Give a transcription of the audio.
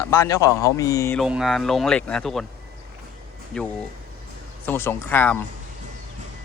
บ้านเจ้าของเขามีโรงงานโรงเหล็กนะทุกคน อยู่ สมุทรสงคราม